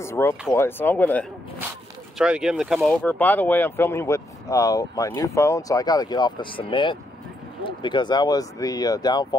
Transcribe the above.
Is Ropetoy, so I'm gonna try to get him to come over. By the way, I'm filming with my new phone, so I gotta get off the cement because that was the downfall.